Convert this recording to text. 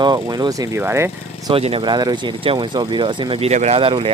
ဝင်လို့အဆင်ပြေပါတယ်ဆော့ချင်တဲ့ brother တို့ချင်းတစ်ချက်ဝင်ဆော့ပြီးတော့အဆင်မပြေတဲ့ brother တို့လည်း။